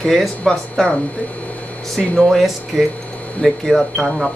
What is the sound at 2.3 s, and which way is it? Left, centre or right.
Speech, centre.